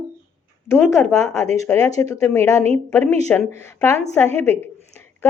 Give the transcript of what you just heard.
દૂર કરવા આદેશ કર્યા છે. તો તે મેળાની પરમિશન પ્રાંત સાહેબે.